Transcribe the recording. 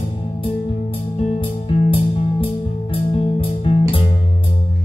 (no speech)